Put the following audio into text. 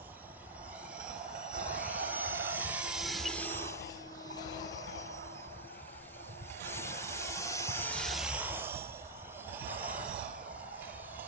(no speech)